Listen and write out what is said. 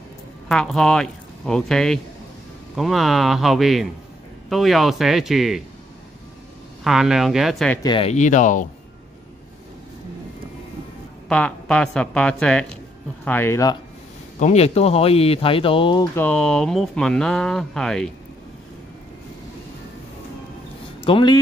拍開，OK。咁啊，後邊都有寫住限量嘅一隻嘅，依度188隻，係啦。咁亦都可以睇到個 movement 啦，係。咁呢？